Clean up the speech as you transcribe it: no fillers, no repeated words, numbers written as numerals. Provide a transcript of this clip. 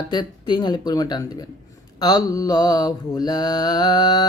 তিন আলিফ পরিমাণ টান দিবেন। আল্লাহু লা।